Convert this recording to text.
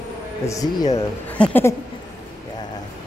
Brazil. Yeah.